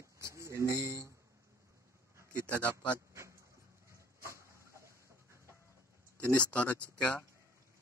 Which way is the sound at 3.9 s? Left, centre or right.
Right.